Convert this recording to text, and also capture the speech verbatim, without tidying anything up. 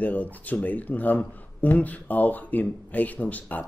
Gemeinderat zu melden haben und auch im Rechnungsabschluss.